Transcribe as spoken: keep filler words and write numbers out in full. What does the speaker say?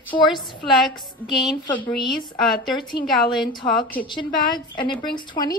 Force Flex Gain Febreze uh, thirteen gallon tall kitchen bags, and it brings twenty.